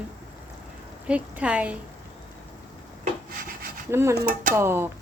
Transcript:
พริกไทย น้ำมันมะกอก